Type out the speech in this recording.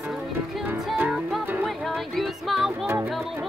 So you can tell by the way I use my walk, I'm a